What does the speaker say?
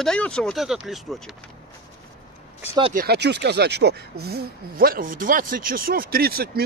Выдается вот этот листочек. Кстати, хочу сказать, что в 20 часов 30 минут.